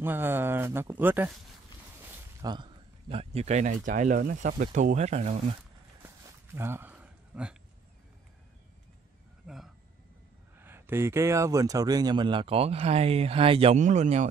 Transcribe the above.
Nó cũng ướt đấy. Đó. Đấy, như cây này trái lớn sắp được thu hết rồi nè mọi người. Đó. Đó. Thì cái vườn sầu riêng nhà mình là có hai giống luôn nha.